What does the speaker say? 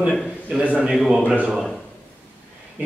Ili ne znam njegovo obrazovanje. I